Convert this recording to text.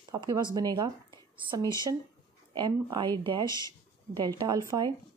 तो आपके पास बनेगा summation m I dash delta alpha I।